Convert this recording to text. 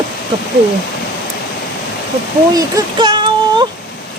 กะปู กะปูอีกคือเก่า